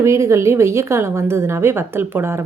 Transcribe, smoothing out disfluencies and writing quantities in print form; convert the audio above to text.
வீடுகள்லையும் வெய்ய காலம் வந்ததுனாவே வத்தல் போட ஆரம்பிச்சு.